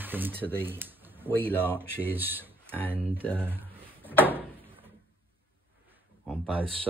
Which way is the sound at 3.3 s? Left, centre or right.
Centre.